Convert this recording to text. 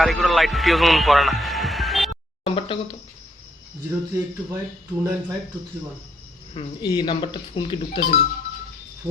গাড়ি ঘোড়ার লাইটটিও যেমন পড়ে না। নাম্বারটা কত? 03825295231। এই নাম্বারটা ফোন কি ঢুকতেছে নি?